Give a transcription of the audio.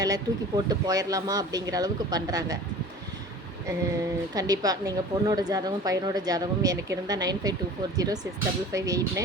தூக்கி போட்டு போயிடலாமா அப்படிங்கிற அளவுக்கு பண்ணுறாங்க. கண்டிப்பாக நீங்கள் பொண்ணோட ஜாதகம், பையனோட ஜாதகம் எனக்கு இருந்தால் 9524065589.